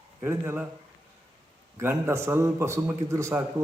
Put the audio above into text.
ಹೇಳಿದ್ನಲ್ಲ, ಗಂಡ ಸ್ವಲ್ಪ ಸುಮ್ಮಕ್ಕಿದ್ರು ಸಾಕು.